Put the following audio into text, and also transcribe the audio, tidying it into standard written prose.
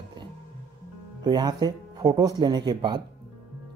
तो यहाँ से फ़ोटोज़ लेने के बाद।